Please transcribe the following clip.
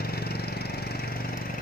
(no speech)